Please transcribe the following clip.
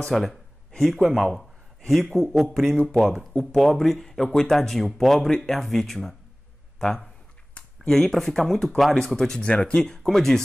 Assim, olha, rico é mau, rico oprime o pobre, o pobre é o coitadinho, o pobre é a vítima, tá? E aí, para ficar muito claro isso que eu estou te dizendo aqui, como eu disse,